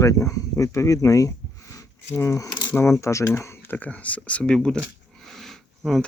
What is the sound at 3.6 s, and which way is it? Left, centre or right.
Speech, left.